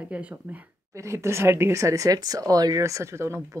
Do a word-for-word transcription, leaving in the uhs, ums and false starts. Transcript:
क्या शॉप में मेरे इतने सारे ढेर सारे सेट्स, और सच बताऊँ ना।